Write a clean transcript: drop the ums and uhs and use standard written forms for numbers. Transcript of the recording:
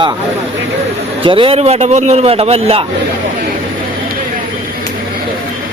ചെറിയൊരു വിടവൊന്നും ഒരു വിടവല്ല.